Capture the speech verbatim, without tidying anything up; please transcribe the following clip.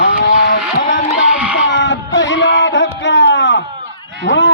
फलंदाज बाद, पहिला धक्का. वा.